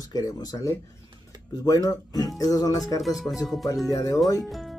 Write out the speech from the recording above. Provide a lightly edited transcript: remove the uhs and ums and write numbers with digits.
queremos, ¿sale? Pues bueno, esas son las cartas consejo para el día de hoy.